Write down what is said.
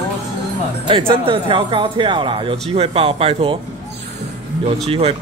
哎，真的调高跳啦，有机会爆，拜托，有机会。